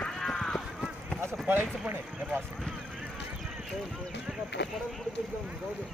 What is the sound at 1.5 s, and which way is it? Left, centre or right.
Speech, right.